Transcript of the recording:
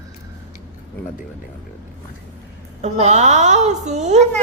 മതി മതി മതി മതി മതി. Wow, super.